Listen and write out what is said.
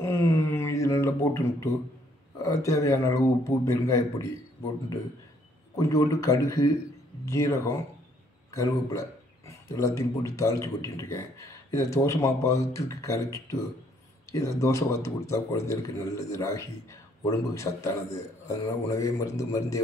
இது நல்லா போட்டுன்ட்டு தேவையான அளவு உப்பு, பெருங்காயப்பொடி போட்டுட்டு கொஞ்சோண்டு கடுகு, ஜீரகம், கருவேப்பிலை எல்லாத்தையும் போட்டு தாளித்து கொட்டிகிட்ருக்கேன். இதை தோசை மாவு பதத்துக்கு கரைச்சிட்டு இதை தோசை வார்த்து கொடுத்தா குழந்தைகளுக்கு நல்லது. ராகி உடம்புக்கு சத்தானது. அதனால் உணவே மருந்து, மருந்தே.